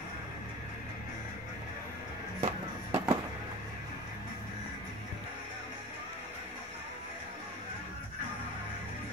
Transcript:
(no speech)